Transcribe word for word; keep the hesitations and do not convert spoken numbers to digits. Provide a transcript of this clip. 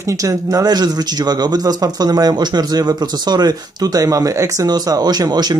Techniczne należy zwrócić uwagę. Obydwa smartfony mają ośmiordzeniowe procesory. Tutaj mamy Exynosa osiem osiem.